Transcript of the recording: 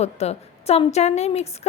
होतं. चमच्याने मिक्स.